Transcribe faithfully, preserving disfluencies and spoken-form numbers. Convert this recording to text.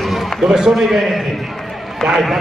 Dove sono i veneti? Dai.